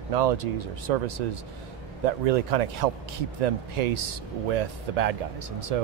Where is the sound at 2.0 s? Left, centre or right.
Right.